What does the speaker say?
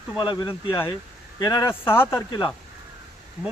तुम्हाला विनंती आहे, येणाऱ्या 6 तारखेला.